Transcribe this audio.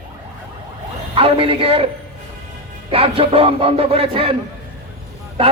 আওয়ামী লীগের কার্যক্রম বন্ধ করেছেন।